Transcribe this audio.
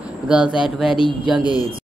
girls at very young age.